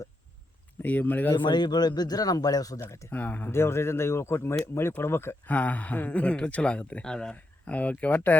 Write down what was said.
ಈ ಮಳೆಗಾಲ. ಈ ಮಳೆ ಬಿದ್ದರೆ ನಮ್ಮ ಬಳೆ ಸುದ್ದಾಕತಿ. ಹಾಂ ಹಾಂ ದೇವ್ರ ದಯದಿಂದ 7 ಕೋಟಿ ಮಳಿ ಕೊಡ್ಬೇಕು. ಹಾಂ ಹಾಂ ಕೊಟ್ರೆ ಚಲೋ ಆಗತ್ತೆ ರೀ. ಅದ. ಓಕೆ, ಒಟ್ಟು.